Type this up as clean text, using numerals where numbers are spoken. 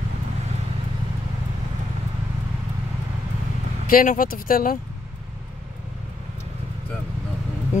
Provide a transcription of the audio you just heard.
Heb jij nog wat te vertellen? Vertellen? Nou.